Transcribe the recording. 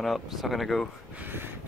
Up, so I'm gonna go.